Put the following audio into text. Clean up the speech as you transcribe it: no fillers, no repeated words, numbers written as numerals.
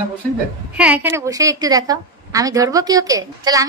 হ্যাঁ, এখানে বসে একটু দেখাও। আমি ধরবো কি ওকে? তাহলে আমি।